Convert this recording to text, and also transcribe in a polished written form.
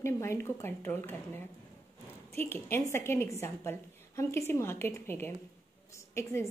अपने माइंड को कंट्रोल करना है, ठीक है। And second example, हम किसी मार्केट में गए, एक।